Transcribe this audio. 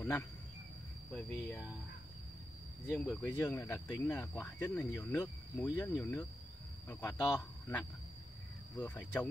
Một năm. Bởi vì riêng bưởi Quế Dương là đặc tính là quả rất là nhiều nước, múi rất nhiều nước và quả to, nặng, vừa phải chống.